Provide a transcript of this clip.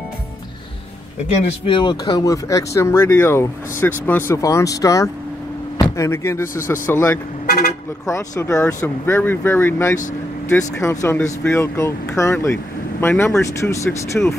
Again, this vehicle will come with XM radio, 6 months of OnStar. And again, this is a select Buick LaCrosse, so there are some very, very nice discounts on this vehicle currently. My number is 262.